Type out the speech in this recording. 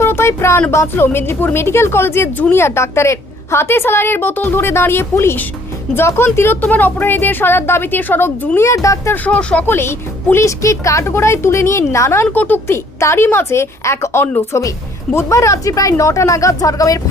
তৎপরতায় প্রাণ বাঁচল মেদিনীপুর মেডিকেল কলেজের জুনিয়র ডাক্তারের। হাতে স্যালাইনের বোতল ধরে দাঁড়িয়ে পুলিশ। যখন তিলোত্তমার অপরাধীদের সাজার দাবিতে সরব জুনিয়র ডাক্তার সহ সকলেই পুলিশকে কাঠগড়ায় তুলে নিয়ে নানান কটূক্তি, তারই মাঝে এক অন্য ছবি। বুধবার রাত্রি প্রায় 9টা নাগাদ ঝাড়গ্রামের।